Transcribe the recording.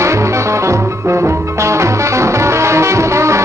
(no speech)